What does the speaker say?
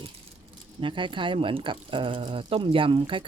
นะคล้ายๆเหมือนกับต้มยำค